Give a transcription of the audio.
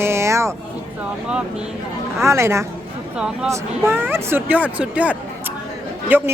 แล้ว 12รอบนี้ค่ะ อะไรนะ 12รอบนี้ ว้าดสุดยอดสุดยอด ยกนิ้ว